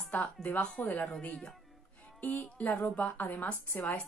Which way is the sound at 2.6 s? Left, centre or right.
Left.